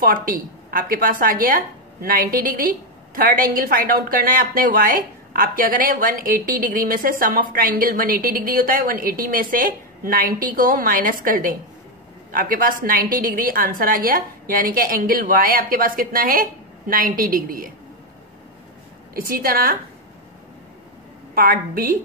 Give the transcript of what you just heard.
40, आपके पास आ गया 90 degree. Third angle find out करना है आपने y। आप क्या करें, 180 डिग्री में से sum of triangle 180 degree होता है, 180 में से 90 को माइनस कर दें, आपके पास 90 डिग्री आंसर आ गया, यानी कि एंगल y आपके पास कितना है, 90 डिग्री है। इसी तरह पार्ट बी।